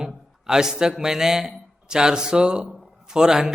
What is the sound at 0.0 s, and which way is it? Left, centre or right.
A man's voice, centre.